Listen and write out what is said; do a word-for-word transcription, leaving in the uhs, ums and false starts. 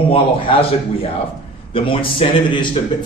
Moral hazard we have, the more incentive it is to